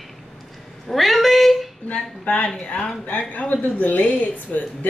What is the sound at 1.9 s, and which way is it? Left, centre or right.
A woman's voice, left.